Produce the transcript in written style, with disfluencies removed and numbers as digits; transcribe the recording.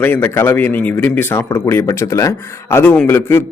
இந்த கலவையை நீங்கள் விரும்பி சாப்பிடக்கூடிய பட்சத்தில் அது உங்களுக்கு